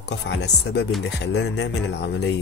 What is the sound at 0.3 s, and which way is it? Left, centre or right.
Speech, left.